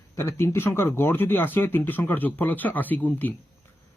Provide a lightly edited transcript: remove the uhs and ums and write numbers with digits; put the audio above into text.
তাহলে তিনটি সংখ্যার গড় যদি 80 হয়, তিনটি সংখ্যার যোগফল হচ্ছে 80 গুণ 3।